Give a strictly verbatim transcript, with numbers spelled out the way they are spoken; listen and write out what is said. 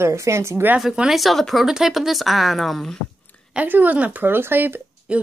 Fancy graphic. When I saw the prototype of this on, um, actually wasn't a prototype. It was